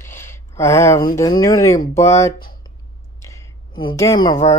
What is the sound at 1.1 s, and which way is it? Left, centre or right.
Speech, centre.